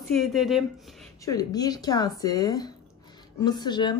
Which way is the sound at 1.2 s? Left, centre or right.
Centre.